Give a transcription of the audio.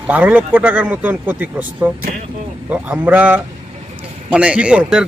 12 লক্ষ টাকার মতন ক্ষতিগ্রস্ত। তো আমরা মানে কি করব?